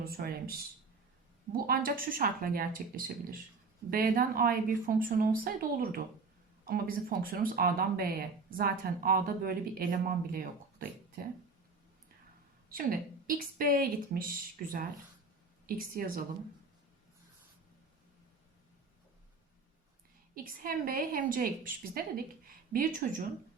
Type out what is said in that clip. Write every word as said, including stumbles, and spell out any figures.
Söylemiş. Bu ancak şu şartla gerçekleşebilir. B'den A'ya bir fonksiyon olsaydı olurdu. Ama bizim fonksiyonumuz A'dan B'ye. Zaten A'da böyle bir eleman bile yok. Bu da gitti. Şimdi X B'ye gitmiş. Güzel. X'i yazalım. X hem B'ye hem C'ye gitmiş. Biz ne dedik? Bir çocuğun